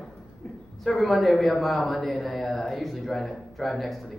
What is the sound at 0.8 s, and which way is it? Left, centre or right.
Speech, centre.